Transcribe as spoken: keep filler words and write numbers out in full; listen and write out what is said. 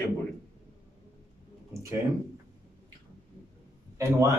Okay. N one.